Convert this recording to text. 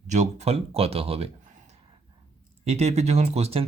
যোগফল কত হবে? এই টাইপের যখন কোশ্চেন।